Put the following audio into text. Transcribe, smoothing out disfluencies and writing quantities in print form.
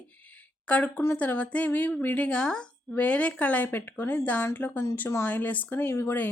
కడుక్కున్న తర్వాత ఇవి విడిగా వేరే కళాయి పెట్టుకొని దాంట్లో కొంచెం ఆయిల్ వేసుకొని ఇవి కూడా.